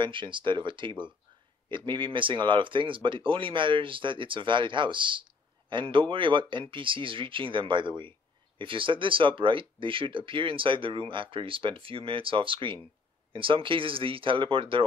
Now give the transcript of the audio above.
Bench instead of a table. It may be missing a lot of things, but it only matters that it's a valid house. And don't worry about NPCs reaching them, by the way. If you set this up right, they should appear inside the room after you spend a few minutes off screen. In some cases, they teleport there.